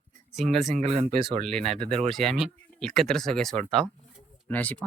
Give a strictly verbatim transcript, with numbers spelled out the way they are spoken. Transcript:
Single single Ganpati सोडले, नाही तर दरवर्षी आम्ही एकत्र सगळे सोडतो. आणि अशी.